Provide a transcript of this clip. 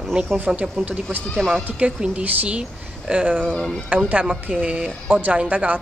Nei confronti appunto di queste tematiche, quindi sì, è un tema che ho già indagato.